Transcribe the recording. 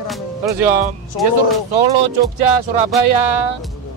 Terus yo Solo, Jogja, Surabaya.